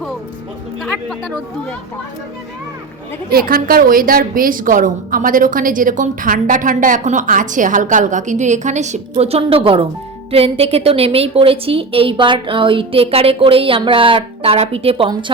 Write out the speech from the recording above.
কাঠ পাতা রোদ্দুর একটা। এখানকার ওয়েদার বেশ গরম। আমাদের ওখানে যেরকম ঠান্ডা ঠান্ডা এখনও আছে হালকা হালকা, কিন্তু এখানে প্রচণ্ড গরম। ট্রেন থেকে তো নেমেই পড়েছি, এইবার ওই টেকারে করেই আমরা তারাপীঠে।